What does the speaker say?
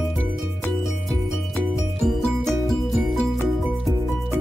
(no speech)